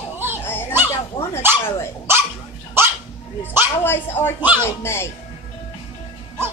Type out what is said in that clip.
And I don't want to throw it. You always argue with me.